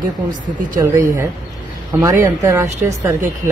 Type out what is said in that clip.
पूर्ण स्थिति चल रही है। हमारे अंतर्राष्ट्रीय स्तर के।